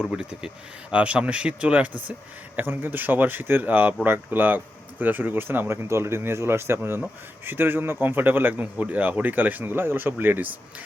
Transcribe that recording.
BD থেকে। সামনে শীত চলে আসতেছে, এখন কিন্তু সবার শীতের প্রোডাক্টগুলো খোঁজা শুরু করছেন। আমরা কিন্তু অলরেডি নিয়ে চলে আসছি আপনার জন্য শীতের জন্য কমফোর্টেবল একদম হুডি কালেকশনগুলো। এগুলো সব লেডিস।